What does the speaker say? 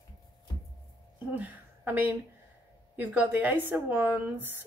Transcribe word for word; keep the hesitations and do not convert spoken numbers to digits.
I mean, you've got the Ace of Wands.